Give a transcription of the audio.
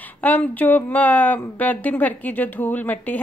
जो दिन भर की जो धूल मिट्टी है।